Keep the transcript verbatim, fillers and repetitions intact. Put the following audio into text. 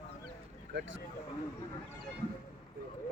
కట్టి.